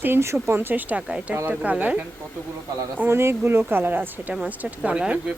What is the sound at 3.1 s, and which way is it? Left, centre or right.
Speech, right.